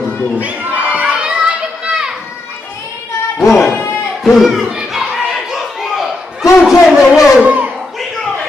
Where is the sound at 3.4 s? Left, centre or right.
Centre.